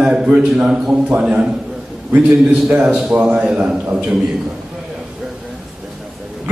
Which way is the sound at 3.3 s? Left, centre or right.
Centre.